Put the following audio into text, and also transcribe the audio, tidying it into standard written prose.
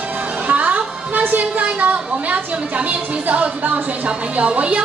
好，那现在呢，我们要请我们假面骑士欧子帮我选小朋友，我一样。